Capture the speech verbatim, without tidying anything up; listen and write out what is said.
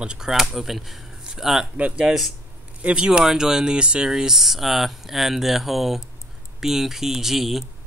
Bunch of crap open. Uh, but guys, if you are enjoying these series, uh, and the whole being P G,